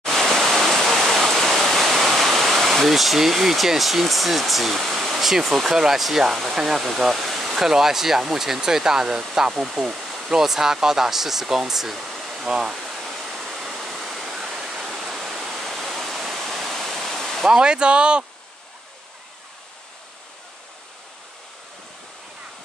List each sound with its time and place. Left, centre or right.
0.0 s waterfall: centre
17.5 s speech: centre